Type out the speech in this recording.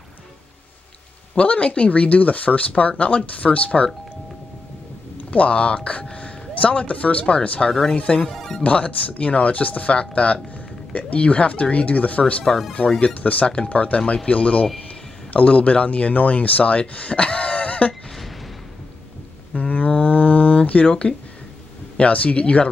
Will it make me redo the first part? Not like the first part. Block. It's not like the first part is hard or anything, but, you know, it's just the fact that you have to redo the first part before you get to the second part. That might be a little bit on the annoying side. Okie dokie. Yeah, so you got to